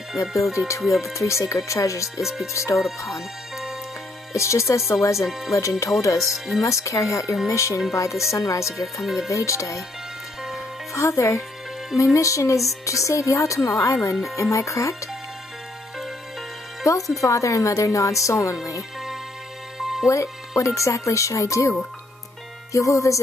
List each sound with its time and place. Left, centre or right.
0.5 s speech: left
2.1 s speech: centre
2.5 s speech: left
3.1 s music: centre
4.3 s speech: left
6.3 s speech: centre
6.6 s speech: left
9.0 s speech: centre
9.3 s speech: left
10.9 s speech: left
16.8 s speech: left
19.8 s music: centre
20.1 s speech: left